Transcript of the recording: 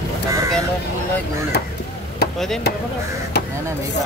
Rubber කෑල්ල වගේ ගෝලේ. ඔය දෙන්නේ රබර්. නෑ නෑ මේක.